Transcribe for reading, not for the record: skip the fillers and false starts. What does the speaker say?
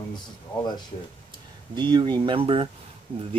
All that shit. Do you remember the